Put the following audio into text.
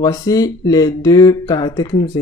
Voici les deux caractères qui nous